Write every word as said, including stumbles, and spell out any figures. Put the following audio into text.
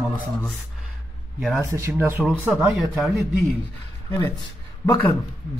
Malısınız. Yerel seçimde sorulsa da yeterli değil. Evet, bakın.